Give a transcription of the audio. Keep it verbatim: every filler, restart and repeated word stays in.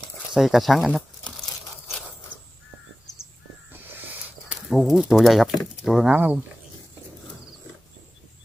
ใส่กระชังกันครับ โอ้โหตัวใหญ่ครับตัวงามครับผม